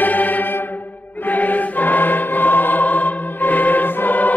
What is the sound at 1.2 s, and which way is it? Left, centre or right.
Choir, left.